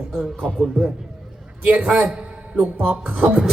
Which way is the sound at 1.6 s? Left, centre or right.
Right.